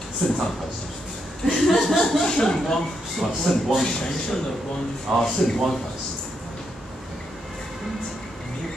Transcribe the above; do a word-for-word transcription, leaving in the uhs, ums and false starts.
肾脏调戏。圣光。啊，圣光。神圣的光。啊，圣光调戏。没有。